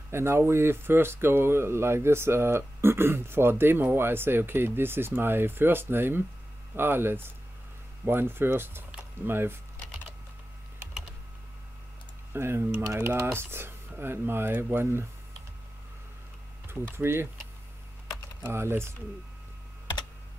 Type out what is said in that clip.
And now we first go like this for demo. I say, okay, this is my first name. Let's one first, my and my last, and my 1 2 3. Let's.